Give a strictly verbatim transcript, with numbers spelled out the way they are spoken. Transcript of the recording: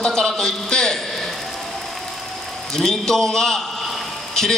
だからといって自民党がきれ